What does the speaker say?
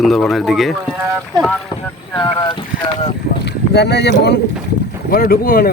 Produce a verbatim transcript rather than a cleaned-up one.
সুন্দরবনের দিকে। জানা যে বন বনে ঢুকবো মানে।